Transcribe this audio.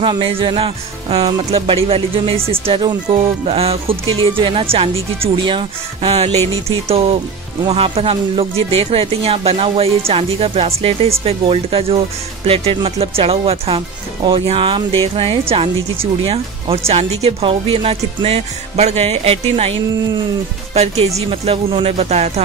हमें जो है ना मतलब बड़ी वाली जो मेरी सिस्टर है उनको खुद के लिए जो है ना चांदी की चूड़ियाँ लेनी थी, तो वहाँ पर हम लोग ये देख रहे थे। यहाँ बना हुआ ये चांदी का ब्रासलेट है, इस पर गोल्ड का जो प्लेटेड मतलब चढ़ा हुआ था। और यहाँ हम देख रहे हैं चांदी की चूड़ियाँ, और चांदी के भाव भी है ना कितने बढ़ गए, 89 पर केजी मतलब उन्होंने बताया था।